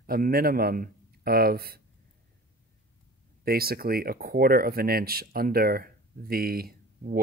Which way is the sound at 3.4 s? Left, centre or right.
Right.